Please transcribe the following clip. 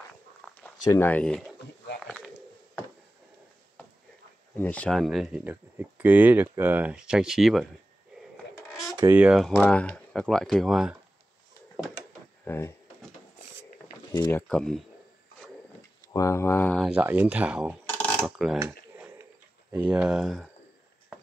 Trên này thì nhà sàn này thì được thiết kế, được trang trí bởi cây hoa, các loại cây hoa. Đấy. Thì là cẩm hoa, hoa dạ yến thảo hoặc là cái.